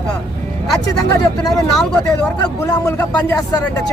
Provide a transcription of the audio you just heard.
ఖచ్చితంగా చెప్తున్నారు, 4వ తేదీ వరకు గులాములుగా పనిచేస్తారంట.